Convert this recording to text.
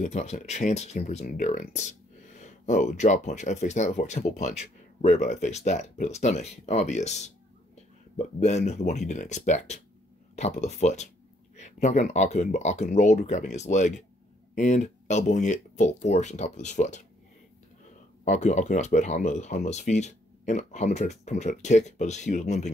Cannot stand a chance, same for his endurance. Oh, jaw punch. I faced that before. Temple punch. Rare, but I faced that. Put it in the stomach. Obvious. But then, the one he didn't expect. Top of the foot. Knocked down Akkun, but Akkun rolled, grabbing his leg and elbowing it full force on top of his foot. Akkun outsped Hanma's feet, and Hanma tried to kick, but he was limping.